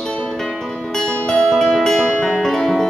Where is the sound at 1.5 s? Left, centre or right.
Centre.